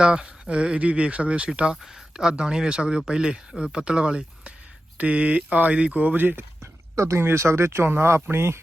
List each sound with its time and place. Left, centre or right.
0.0 s speech: centre; by 6.4 s right
6.6 s a sound: right
7.3 s speech: right